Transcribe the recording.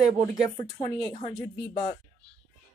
Able to get for 2,800 V-Bucks.